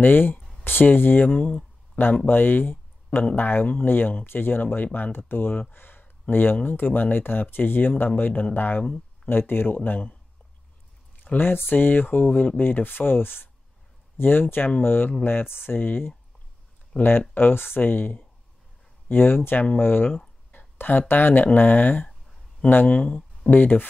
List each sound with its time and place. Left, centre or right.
0.0 s speech: left
11.3 s speech: left
16.9 s speech: left
17.3 s speech: left
20.1 s a sound: left
20.7 s speech: left